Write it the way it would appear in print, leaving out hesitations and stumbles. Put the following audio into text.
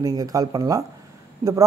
நீங்கள் கால் பண்ணலாம். இந்த.